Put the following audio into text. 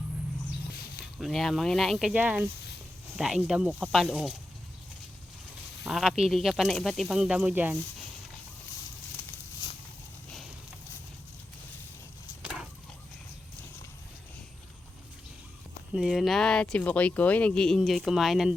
Ayan, manginain ka dyan. Daing damo kapal, oh. Makakapili ka pa ng iba't ibang damo dyan. Ayun na, si Bukoy Koy, nag enjoy kumain ng